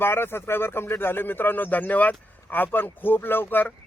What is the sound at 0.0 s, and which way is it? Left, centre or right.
A man's voice, left.